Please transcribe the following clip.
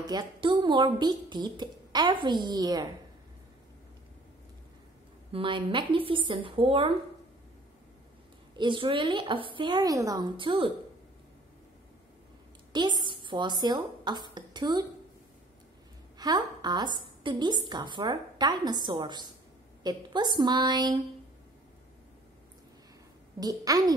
Get two more big teeth every year. My magnificent horn is really a very long tooth. This fossil of a tooth helped us to discover dinosaurs. It was mine. The animal.